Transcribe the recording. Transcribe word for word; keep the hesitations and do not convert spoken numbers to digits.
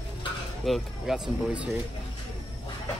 Look, we got some boys here.